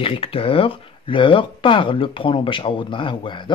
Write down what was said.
Directeur leur parle. Le pronom باش عوضناه هو هذا.